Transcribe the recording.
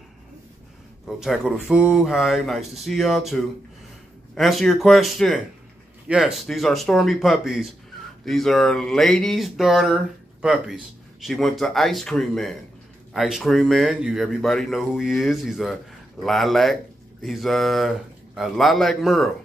Go tackle the food. Hi, nice to see y'all too. Answer your question. Yes, these are Stormee puppies. These are lady's daughter puppies. She went to Ice Cream Man. Ice Cream Man, you everybody know who he is. He's a lilac. He's a lilac merle.